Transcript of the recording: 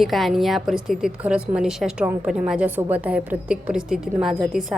ठीक आहे. आणि या परिस्थितीत खरंच मनीषा स्ट्रॉंगपणे माझ्यासोबत आहे. प्रत्येक परिस्थितीत माझा ती साथ.